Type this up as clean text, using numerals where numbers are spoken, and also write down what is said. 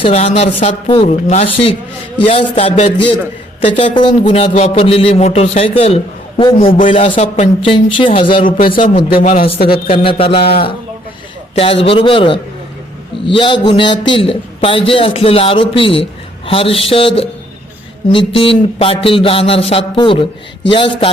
राहणार सातपूर, नाशिक यास ताब्यात घेत त्याच्याकडून गुन्ह्यात वापरलेली मोटरसायकल व मोबाईल असा 85,000 रुपयाचा मुद्देमाल हस्तगत करण्यात आला. त्याचबरोबर या गुन्ह्यातील पाहिजे असलेला आरोपी हर्षद नितीन पाटील, राहणार सातपूर यास.